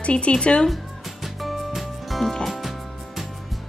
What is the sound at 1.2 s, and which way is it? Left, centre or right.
Music, centre.